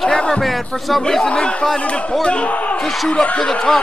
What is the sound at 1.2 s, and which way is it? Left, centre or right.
Speech, left.